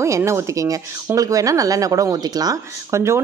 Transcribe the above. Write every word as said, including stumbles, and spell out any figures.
எண்ணெய் ஊற்றிக்கிங்க. உங்களுக்கு வேணால் நல்லெண்ணெய் கூட ஊற்றிக்கலாம். கொஞ்சோண்டு.